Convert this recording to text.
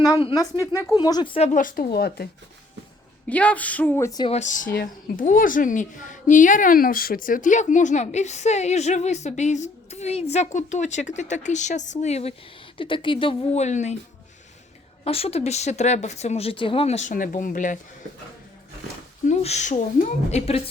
На смітнику можуть все облаштувати. Я в шоці вообще. Боже мій. Ні, я реально в шоці. От як можна і все, і живи собі, і твій закуточок, ти такий щасливий, ти такий довольний. А що тобі ще треба в цьому житті? Головне, що не бомблять. Ну що, ну і при